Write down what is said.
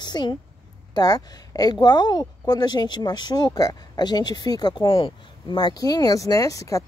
Sim, tá? É igual quando a gente machuca, a gente fica com marquinhas, né?